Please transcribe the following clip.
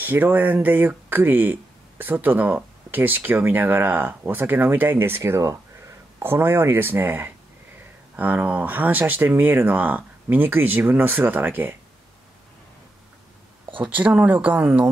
広縁でゆっくり外の景色を見ながらお酒飲みたいんですけど、このようにですね、反射して見えるのは醜い自分の姿だけ。こちらの旅館、飲